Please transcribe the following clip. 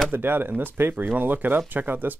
Have the data in this paper. You want to look it up? Check out this.